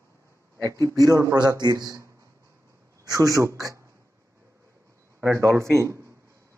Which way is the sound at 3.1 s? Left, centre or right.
Right.